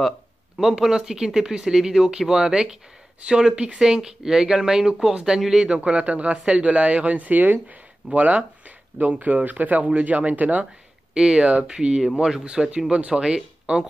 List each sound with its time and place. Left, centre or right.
0.6 s speech: centre; by 3.8 s right
3.8 s speech: centre
5.9 s speech: right
11.1 s speech: right
12.6 s speech: centre
12.9 s speech: right